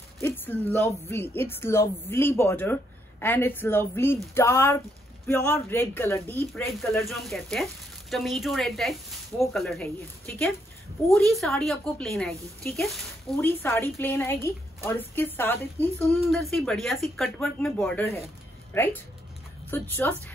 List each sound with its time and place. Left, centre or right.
0.2 s a woman's voice: centre